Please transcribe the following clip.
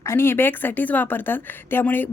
आणि हे बॅगसाठीच वापरतात, त्यामुळे.